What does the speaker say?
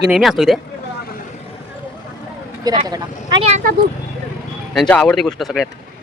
नेहमी असतो इथे. आणि आमचा बुक. त्यांच्या आवडती गोष्ट सगळ्यात.